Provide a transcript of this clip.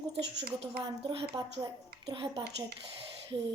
Też przygotowałem trochę paczek.